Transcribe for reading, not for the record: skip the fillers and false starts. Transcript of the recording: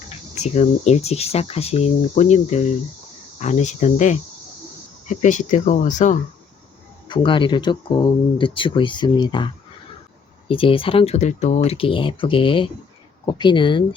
지금 일찍 시작하신 꽃님들 많으시던데 햇볕이 뜨거워서 분갈이를 조금 늦추고 있습니다. 이제 사랑초들도 이렇게 예쁘게 꽃피는